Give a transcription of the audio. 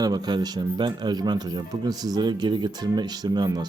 Merhaba kardeşlerim, ben Ercüment Hoca. Bugün sizlere geri getirme işlemini anlatacağım.